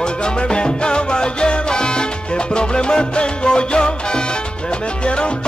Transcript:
Óigame bien, caballero, qué problema tengo yo. Me metieron.